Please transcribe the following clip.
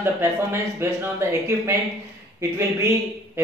The performance, based on the equipment, it will be a